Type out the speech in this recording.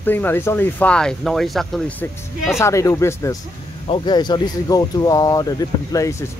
Think that it's only 5. No, it's actually 6. Yeah. That's how they do business. Okay, so this is go to all the different places.